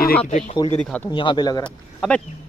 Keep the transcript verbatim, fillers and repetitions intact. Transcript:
ये देखिए, खोल के दिखाता हूँ, यहाँ पे लग रहा है। अबे।